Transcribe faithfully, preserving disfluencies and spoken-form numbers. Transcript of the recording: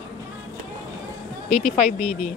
eighty-five B D.